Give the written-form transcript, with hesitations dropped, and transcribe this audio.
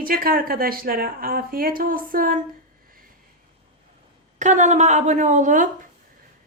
Yiyecek arkadaşlara afiyet olsun. Kanalıma abone olup